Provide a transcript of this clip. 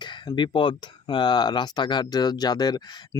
বিপদ, রাস্তাঘাট যাদের।